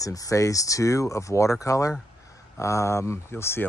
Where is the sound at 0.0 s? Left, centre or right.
Centre.